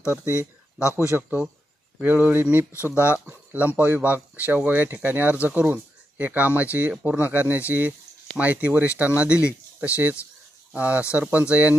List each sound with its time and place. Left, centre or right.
0.1 s speech: right